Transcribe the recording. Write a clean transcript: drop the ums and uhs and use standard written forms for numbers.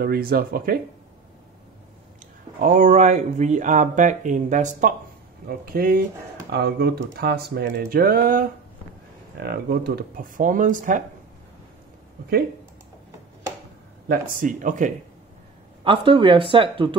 Reserve. Okay, alright, we are back in desktop. Okay, I'll go to Task Manager and I'll go to the performance tab. Okay, let's see. Okay, after we have set to